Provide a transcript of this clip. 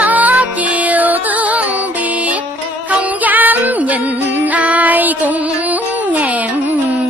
Chiều tương biệt không dám nhìn ai cũng nghẹn.